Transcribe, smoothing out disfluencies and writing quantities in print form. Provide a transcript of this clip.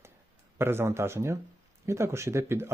Перезавантаження. І також йде під.